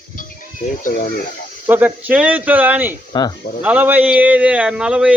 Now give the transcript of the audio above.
ఒక చేయూత కానీ 45.